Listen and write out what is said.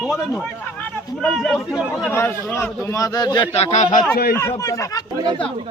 তোমাদের যে টাকা খাচ্ছ এইসব।